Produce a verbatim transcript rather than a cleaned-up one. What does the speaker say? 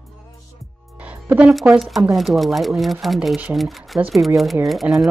But then of course I'm gonna do a light layer of foundation. Let's be real here, and I know